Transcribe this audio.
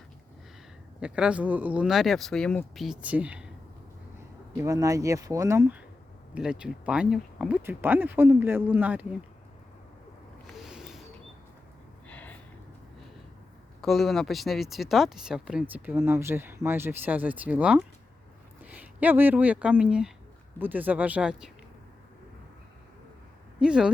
Якраз лунарія в своєму піці. І вона є фоном для тюльпанів, або тюльпани фоном для лунарії. Коли вона почне відцвітатися, в принципі, вона вже майже вся зацвіла. Я вирву, яка мені буде заважати. І залишу.